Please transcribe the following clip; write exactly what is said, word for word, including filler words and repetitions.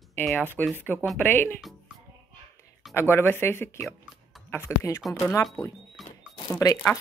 É, as coisas que eu comprei, né? Agora vai ser esse aqui, ó. As coisas que a gente comprou no apoio. Comprei as